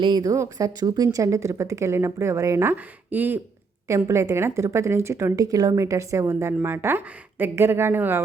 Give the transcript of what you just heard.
లేదు. ఒకసారి చూపించండి తిరుపతికి వెళ్ళినప్పుడు ఎవరైనా. ఈ టెంపుల్ అయితే కనుక తిరుపతి నుంచి 20 కిలోమీటర్సే ఉందన్నమాట, దగ్గరగానే.